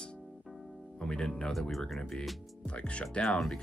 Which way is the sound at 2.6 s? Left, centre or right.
Left.